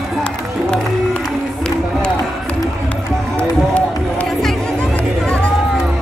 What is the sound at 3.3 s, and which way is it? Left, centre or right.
Run, centre.